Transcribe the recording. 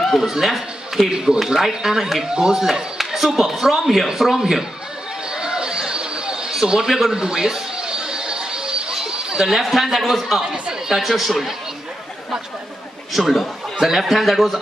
Goes left, hip goes right, and a hip goes left. Super. From here, from here. So what we're going to do is, the left hand that was up, touch your shoulder. Shoulder. The left hand that was